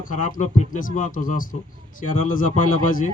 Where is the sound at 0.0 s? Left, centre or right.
Left.